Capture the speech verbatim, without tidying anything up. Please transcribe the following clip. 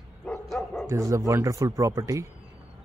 This is a wonderful property.